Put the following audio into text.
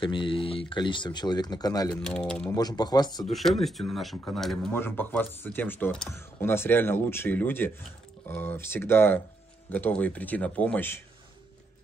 И количеством человек на канале, но мы можем похвастаться душевностью на нашем канале, мы можем похвастаться тем, что у нас реально лучшие люди, всегда готовые прийти на помощь.